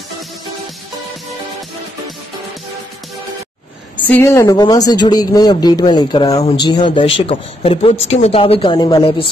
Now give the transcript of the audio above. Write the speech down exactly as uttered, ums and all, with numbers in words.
Serial Anupama से जुड़ी एक नई अपडेट मैं लेकर आया हूं। जी हां दर्शकों, रिपोर्ट्स के मुताबिक आने वाले एपिसोड।